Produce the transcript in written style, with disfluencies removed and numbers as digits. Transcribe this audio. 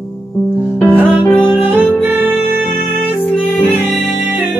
I'm no longer a slave.